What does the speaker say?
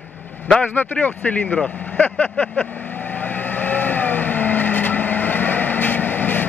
Даже на трех цилиндрах.